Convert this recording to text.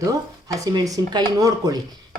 ಹಸಿಮೆಣಸಿನ್ಕಾಯಿ ನೋಡ್ಕೊಳ್ಳಿ.